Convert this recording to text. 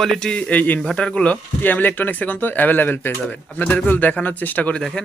Quality এই ইনভার্টারগুলো TM ইলেকট্রনিক্সে কিন্তু available পেয়ে যাবেন। আপনাদের একটু দেখানোর চেষ্টা করি, দেখেন।